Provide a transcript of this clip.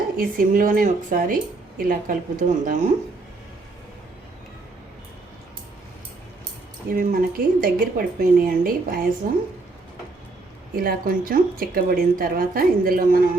ఈ సిమ్లోనే ఒకసారి ఇలా కలుపుతూ ఉందాము. ఇవి మనకి దగ్గర పడిపోయినాయండి పాయసం. ఇలా కొంచెం చిక్కబడిన తర్వాత ఇందులో మనం